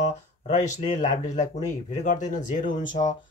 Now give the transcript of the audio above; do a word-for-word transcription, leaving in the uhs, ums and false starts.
र यसले लाइबिलिटीलाई कुनै इफेक्ट गर्दैन, जेरो हुन्छ।